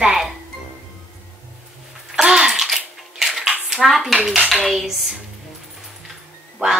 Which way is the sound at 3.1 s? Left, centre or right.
Centre.